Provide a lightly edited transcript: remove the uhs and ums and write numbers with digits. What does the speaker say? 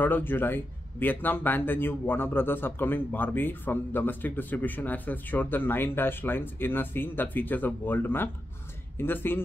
3rd of July, Vietnam banned the new Warner Brothers upcoming Barbie from domestic distribution as it showed the 9 dash lines in a scene that features a world map. In the scene,